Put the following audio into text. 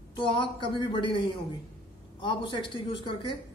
तो आंख कभी भी बड़ी नहीं होगी। आप उसे एक्सटिंग्विश करके।